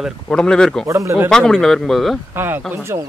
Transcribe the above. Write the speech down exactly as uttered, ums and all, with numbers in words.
இருக்கும். உடம்புல வேர்க்கும். உடம்புல பார்க்க முடியுங்களா வேர்க்கும் போது? ஆ, கொஞ்சம்.